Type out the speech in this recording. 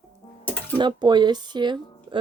На поясі.